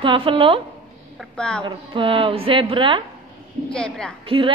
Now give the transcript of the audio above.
Buffalo? Kerbau. Kerbau. Zebra? Zebra.